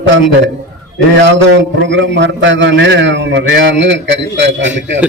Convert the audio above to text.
ಅಂದೆ, ಯಾವ್ದೋ ಒಂದು ಪ್ರೋಗ್ರಾಮ್ ಮಾಡ್ತಾ ಇದ್ದಾನೆ ಅವನು, ರಿಯಾನ್ ಕರೀತಾ ಇದ್ದಾನೆ.